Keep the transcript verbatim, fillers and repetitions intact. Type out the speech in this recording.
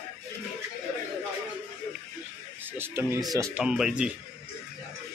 سسٹم ہی سسٹم بائی جی۔